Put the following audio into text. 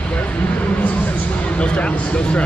No strap? No strap.